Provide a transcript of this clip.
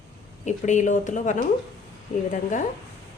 ఇప్పుడు ఈ లోతులో మనం ఈ విధంగా.